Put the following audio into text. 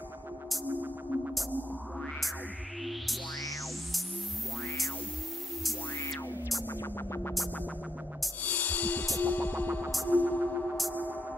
(no speech)